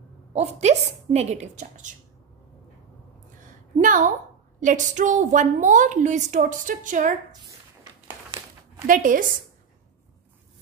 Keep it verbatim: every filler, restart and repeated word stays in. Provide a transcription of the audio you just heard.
of this negative charge. Now let's draw one more Lewis dot structure, that is